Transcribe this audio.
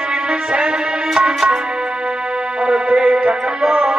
और देखन को।